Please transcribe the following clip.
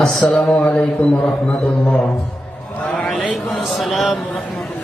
আসসালামু আলাইকুম রহমতুল্লাহ। ওয়ালাইকুম আসসালাম।